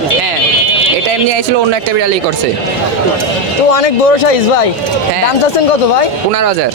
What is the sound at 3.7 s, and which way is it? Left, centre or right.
Speech, left.